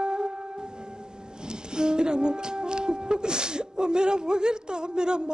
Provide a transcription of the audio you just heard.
वो मेरा फख्र था, मेरा।